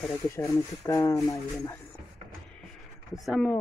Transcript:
Para que ella arme su cama y demás. Usamos.